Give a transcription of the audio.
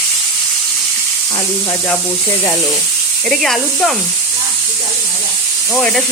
আলু ভাজা বসে গেল। এটা কি আলুর দম? ও, এটা।